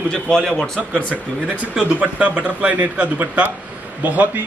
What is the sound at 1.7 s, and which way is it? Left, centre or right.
Speech, centre.